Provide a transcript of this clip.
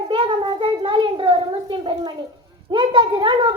பேகம் ஹசரத் மஹல் என்ற ஒரு முஸ்லிம் பெண்மணி. நேதாஜி ராணுவ.